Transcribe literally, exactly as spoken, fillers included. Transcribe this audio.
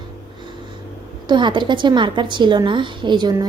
তো হাতের কাছে মার্কার ছিল না, এই জন্য।